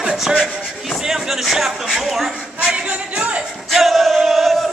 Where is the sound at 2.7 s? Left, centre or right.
Right.